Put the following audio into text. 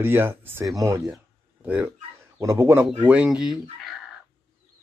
Sehemu moja. Unapokuwa na kuku wengi.